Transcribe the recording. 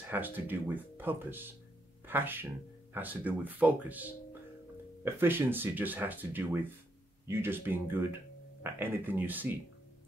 Has to do with purpose. Passion has to do with focus. Efficiency just has to do with you just being good at anything you see.